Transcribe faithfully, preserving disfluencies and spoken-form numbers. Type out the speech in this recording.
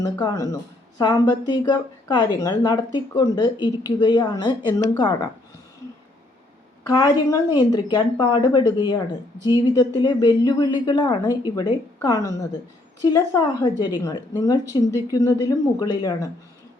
കാണുന്നു. സാമ്പത്തിക കാര്യങ്ങൾ നടത്തിക്കൊണ്ട് ഇരിക്കുകയാണ് എന്നും കാണാം. കാര്യങ്ങൾ നിയന്ത്രിക്കാൻ പാടുപെടുകയാണ്. ജീവിതത്തിലെ വെല്ലുവിളികളാണ് ഇവിടെ കാണുന്നത്. ചില സാഹചര്യങ്ങൾ നിങ്ങൾ ചിന്തിക്കുന്നതിലും മുകളിലാണ്.